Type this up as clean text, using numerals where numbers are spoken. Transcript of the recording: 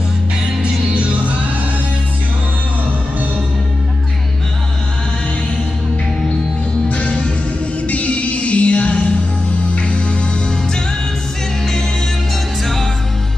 And in your eyes, you're holding mine. Baby, I'm dancing in the dark.